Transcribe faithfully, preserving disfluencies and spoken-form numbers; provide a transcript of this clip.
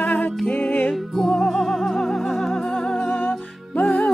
Akĩkwo.